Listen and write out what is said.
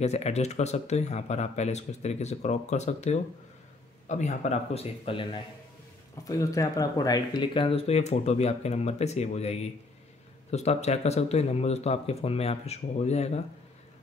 से एडजस्ट कर सकते हो। यहाँ पर आप पहले इसको इस तरीके से क्रॉप कर सकते हो। अब यहाँ पर आपको सेव कर लेना है। और फिर दोस्तों यहाँ पर आपको राइट क्लिक करना है। दोस्तों ये फ़ोटो भी आपके नंबर पे सेव हो जाएगी। दोस्तों आप चेक कर सकते हो, ये नंबर दोस्तों आपके फ़ोन में यहाँ पे शो हो जाएगा।